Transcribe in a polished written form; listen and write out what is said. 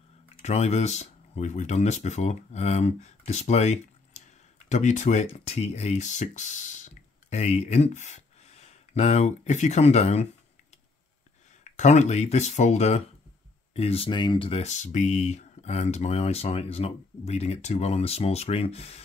Drivers, we've done this before. Display, W28TA6A inf. Now, if you come down, currently this folder is named this B, and my eyesight is not reading it too well on the small screen.